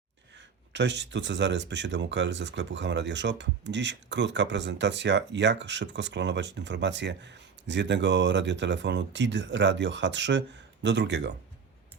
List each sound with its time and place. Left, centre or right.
0.7 s speech: right